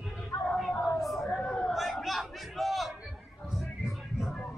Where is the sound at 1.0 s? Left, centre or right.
Centre.